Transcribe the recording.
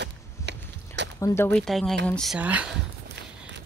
On the way tayo ngayon sa